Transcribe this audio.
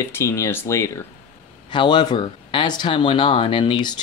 15 years later. However, as time went on and these